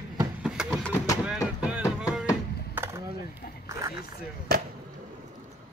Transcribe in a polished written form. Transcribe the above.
Bueno, todo el joven. Buenísimo.